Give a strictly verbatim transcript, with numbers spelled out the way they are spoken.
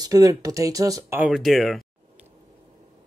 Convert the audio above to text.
Spielberg potatoes over there.